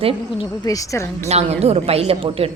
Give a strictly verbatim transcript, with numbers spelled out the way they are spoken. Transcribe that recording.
கொஞ்சம் போய் பிரிச்சு தரேன். நாங்கள் வந்து ஒரு பையில் போட்டு.